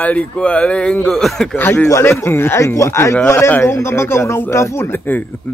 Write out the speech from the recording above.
Alikuwa lengo kabisa. Haikuwa lengo unga mpaka unautafuna.